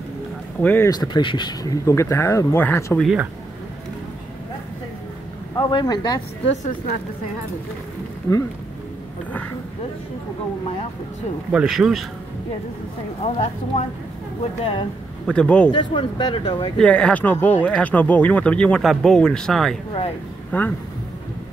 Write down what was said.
Where is the place you go get the hat? More hats over here. Oh, wait a minute. This is not the same hat, is it? Hmm? Oh, this shoes will go with my outfit too. What, the shoes? Yeah, this is the same. Oh, that's the one with the... With the bow. This one's better though, right? Yeah, it has no bow. It has no bow. You want that bow inside. Right. Huh?